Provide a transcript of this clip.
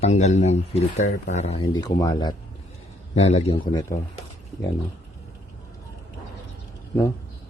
Tanggal ng filter para hindi kumalat. Lalagyan ko nito. Yan o. No?